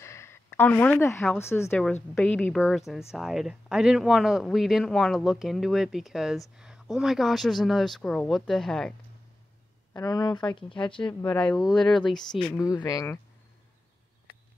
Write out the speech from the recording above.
On one of the houses, there was baby birds inside. We didn't want to look into it because, oh my gosh, there's another squirrel. What the heck? I don't know if I can catch it, but I literally see it moving.